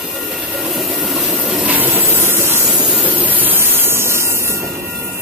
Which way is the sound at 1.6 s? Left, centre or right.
Right.